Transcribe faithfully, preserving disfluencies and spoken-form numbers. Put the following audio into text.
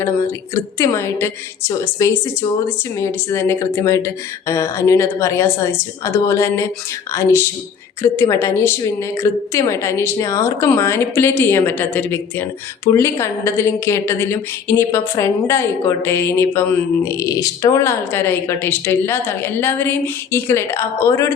മാറി കൃത്യമായിട്ട് സ്പേസ് ചോദിച്ച് മേടിച്ച് തന്നെ കൃത്യമായിട്ട് അനുവിനത് പറയാൻ സാധിച്ചു. അതുപോലെ തന്നെ അനീഷും കൃത്യമായിട്ട്, അനീഷ് പിന്നെ കൃത്യമായിട്ട് അനീഷിനെ ആർക്കും മാനിപ്പുലേറ്റ് ചെയ്യാൻ പറ്റാത്തൊരു വ്യക്തിയാണ്. പുള്ളി കണ്ടതിലും കേട്ടതിലും ഇനിയിപ്പം ഫ്രണ്ടായിക്കോട്ടെ, ഇനിയിപ്പം ഇഷ്ടമുള്ള ആൾക്കാരായിക്കോട്ടെ, ഇഷ്ടമില്ലാത്ത ആൾ, എല്ലാവരെയും ഈക്വലായിട്ട് ഓരോ.